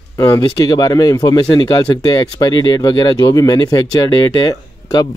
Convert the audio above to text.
Whisky के बारे में इंफॉर्मेशन निकाल सकते हैं, एक्सपायरी डेट वगैरह, जो भी मैन्युफैक्चर डेट है, कब।